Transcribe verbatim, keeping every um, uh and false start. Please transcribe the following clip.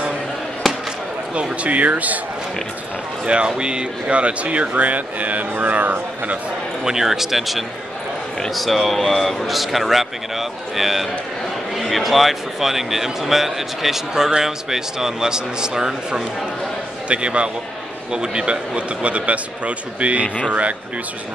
A little over two years. Okay. Yeah, we, we got a two-year grant and we're in our kind of one-year extension. Okay. So uh, we're just kind of wrapping it up, and we applied for funding to implement education programs based on lessons learned from thinking about what, what would be, be what the what the best approach would be Mm-hmm. for ag producers in